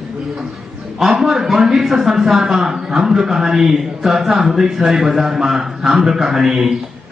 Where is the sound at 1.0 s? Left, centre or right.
Centre.